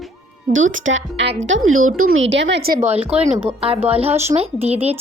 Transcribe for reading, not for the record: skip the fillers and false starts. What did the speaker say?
দুধটা একদম low to medium আছে বয়ল করে নেব। আর বয়ল হওয়ার সময় দিয়ে দিয়েছি।